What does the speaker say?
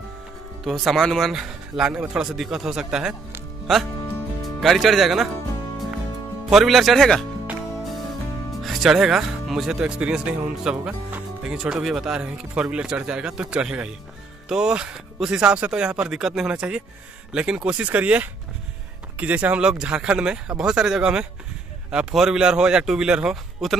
तो सामान वामान लाने में थोड़ा सा दिक्कत हो सकता है। हाँ, गाड़ी चढ़ जाएगा ना? फोर व्हीलर चढ़ेगा? चढ़ेगा, मुझे तो एक्सपीरियंस नहीं है उन सबों का, लेकिन छोटू भैया बता रहे हैं कि फोर व्हीलर चढ़ जाएगा तो चढ़ेगा ही। तो उस हिसाब से तो यहाँ पर दिक्कत नहीं होना चाहिए, लेकिन कोशिश करिए कि जैसे हम लोग झारखंड में बहुत सारे जगह में फोर व्हीलर हो या टू व्हीलर हो उतना।